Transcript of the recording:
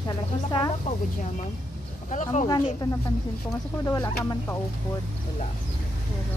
Siya lang isa. Makalakaw gud siya, ma'am. Makalakaw. Amo gani ito napansin ko kasi ko daw wala ka man kaupod. Wala. Pero